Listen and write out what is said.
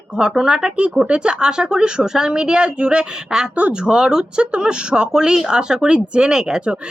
ঘটনাটা কি ঘটেছে আশা করি সোশ্যাল মিডিয়া জুড়ে এত ঝড় উঠছে, তোমরা সকলেই আশা করি জেনে গেছো।